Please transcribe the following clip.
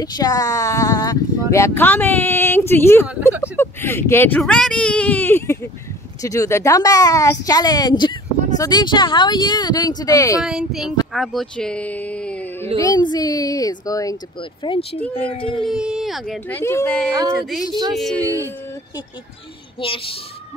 Diksha, we are coming to you. Get ready to do the dumbass challenge. So Diksha, how are you doing today? I'm fine, thank you. Aboche Rinzi is going to put friendship band. Again, friendship band to Diksha. So sweet. Yes.